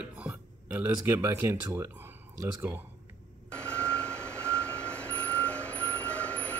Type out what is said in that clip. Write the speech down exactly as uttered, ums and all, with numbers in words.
And let's get back into it. Let's go.